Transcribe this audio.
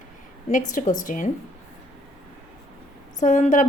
next question, സ്വതന്ത്ര